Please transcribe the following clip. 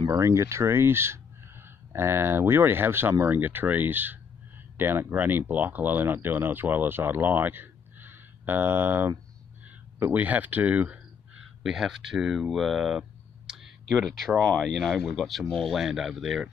Moringa trees. And we already have some moringa trees down at Granny Block, although they're not doing as well as I'd like. But we have to give it a try. You know, we've got some more land over there at